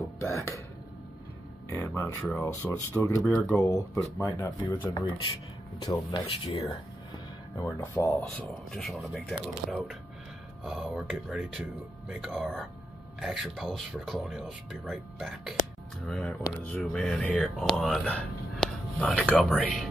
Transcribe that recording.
Quebec and Montreal. So it's still going to be our goal, but it might not be within reach until next year. And we're in the fall, so just want to make that little note. We're getting ready to make our action post for Colonials. Be right back. All right, I want to zoom in here on Montgomery.